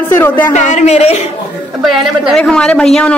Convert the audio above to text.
से रोते हैं पैर मेरे। भैया ने बताया, हमारे भैया।